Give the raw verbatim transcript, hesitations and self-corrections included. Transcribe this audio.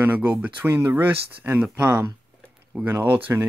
We're gonna go between the wrist and the palm. We're gonna alternate.